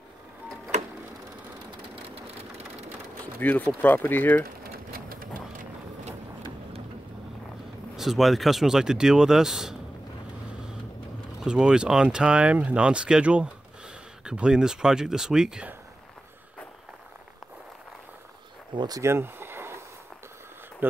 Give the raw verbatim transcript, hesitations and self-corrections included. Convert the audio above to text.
It's a beautiful property here. This is why the customers like to deal with us, because we're always on time and on schedule, completing this project this week. And once again,